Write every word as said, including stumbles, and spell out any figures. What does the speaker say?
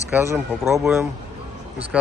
Скажемо, попробуємо. І скажемо.